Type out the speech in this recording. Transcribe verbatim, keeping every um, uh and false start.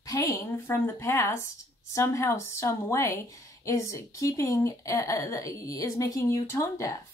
pain from the past somehow, some way is keeping, uh, is making you tone deaf.